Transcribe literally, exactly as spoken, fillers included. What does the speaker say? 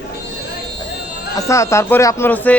আচ্ছা, তারপরে আপনার হচ্ছে।